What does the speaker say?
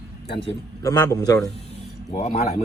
จานชิม แล้วมาบ่มื้อเช้านี่ บอกว่ามาหลายมื้อ